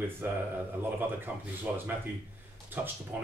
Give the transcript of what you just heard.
With a lot of other companies as well, as Matthew touched upon.